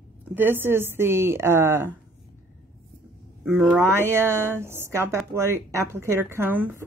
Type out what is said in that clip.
This is the Mariah Scalp Applicator Comb.